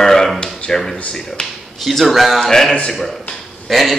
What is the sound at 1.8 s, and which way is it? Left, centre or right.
Speech, centre.